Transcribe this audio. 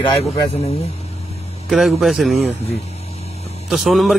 किराए को पैसे नहीं है। किराए को पैसे नहीं है जी। तो 100 नंबर।